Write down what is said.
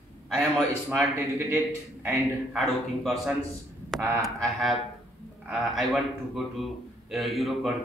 I am a smart, educated and hardworking person. I want to go to Europe country.